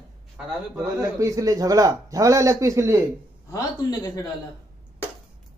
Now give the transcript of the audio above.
हरामी। Leg piece के लिए झगड़ा, झगड़ा लेग पीस के लिए। हाँ, तुमने कैसे डाला?